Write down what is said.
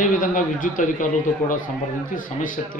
అదేవిధంగా విద్యుత్ అధికారులతో కూడా సంప్రదించి సమస్య.